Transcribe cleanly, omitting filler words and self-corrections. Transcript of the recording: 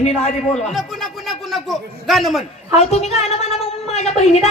बहिणीला आधी बोलवा. नको नको नको नको, गाणं म्हण. अहो, तुम्ही गाणं म्हणा, मग माझ्या बहिणी.